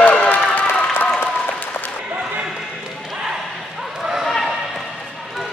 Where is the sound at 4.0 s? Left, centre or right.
Centre.